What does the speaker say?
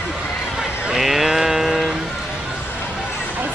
And.